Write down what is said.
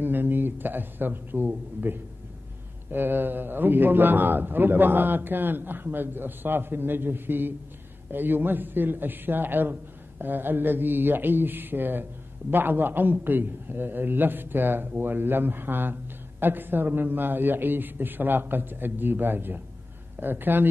أنني تأثرت به. ربما كان أحمد الصافي النجفي يمثل الشاعر الذي يعيش بعض عمق اللفتة واللمحة أكثر مما يعيش إشراقة الديباجة. كان.